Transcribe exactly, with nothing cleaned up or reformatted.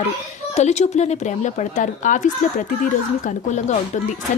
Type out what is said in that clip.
తొలిచూపులోనే ప్రేమలో పడతారు. ఆఫీస్లో ప్రతిదీ రోజు మీకు అనుకూలంగా ఉంటుంది.